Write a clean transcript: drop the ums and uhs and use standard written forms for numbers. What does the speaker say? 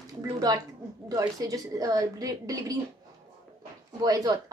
Blue dot से जो delivery boys.